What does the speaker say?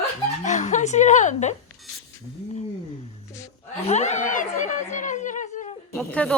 싫어하는데? 싫어 싫어 싫어 싫어. 못해도.